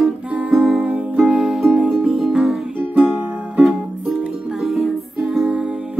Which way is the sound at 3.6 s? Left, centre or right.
Centre.